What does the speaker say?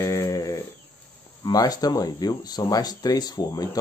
Mais tamanho, viu? São mais três formas. Então,